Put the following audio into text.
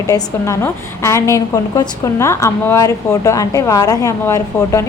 పెట్టేసుకున్నాను. అండ్ నేను కొనుక్కొచ్చుకున్న అమ్మవారి ఫోటో అంటే వారాహి అమ్మవారి ఫోటోని.